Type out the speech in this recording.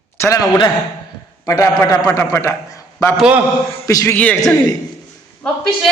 चला मग उठा, पटा पटा पटा पटा. बापू, पिशवी घे एक चांगली. मग पिशवी.